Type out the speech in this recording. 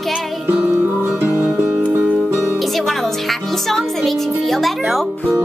Okay. Is it one of those happy songs that makes you feel better? Nope.